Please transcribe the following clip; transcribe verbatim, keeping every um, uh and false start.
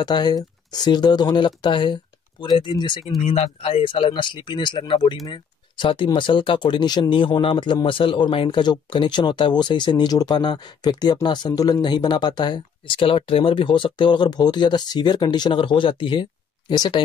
जाता है, सिर दर्द होने लगता है, पूरे दिन जैसे कि नींद आए ऐसा लगना, स्लीपीनेस लगना बॉडी में। साथ ही मसल का कोऑर्डिनेशन नहीं होना, मतलब मसल और माइंड का जो कनेक्शन होता है वो सही से नहीं जुड़ पाना, व्यक्ति अपना संतुलन नहीं बना पाता है। इसके अलावा ट्रेमर भी हो सकते हैं और अगर बहुत ही ज़्यादा सीवियर कंडीशन अगर हो जाती है ऐसे टाइम।